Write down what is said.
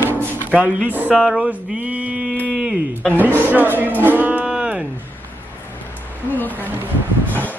Kalisa Rosdi, Anisha Iman.